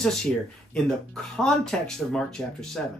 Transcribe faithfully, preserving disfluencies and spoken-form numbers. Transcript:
Here in the context of Mark chapter seven.